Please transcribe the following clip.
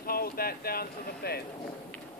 Hold that down to the fence.